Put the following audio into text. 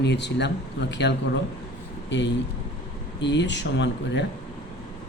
নিয়েছিলাম, তোমরা খেয়াল করো, এই ই এর সমান করে।